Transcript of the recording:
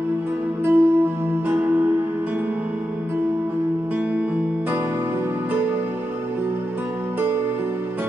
(no speech)